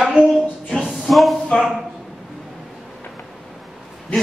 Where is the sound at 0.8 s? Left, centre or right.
Centre.